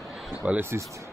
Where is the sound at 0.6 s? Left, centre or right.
Right.